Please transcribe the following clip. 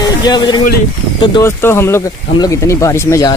जय बजरंगबली। तो दोस्तों हम लोग इतनी बारिश में जा।